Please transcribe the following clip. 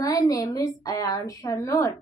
My name is Ayan Shanot.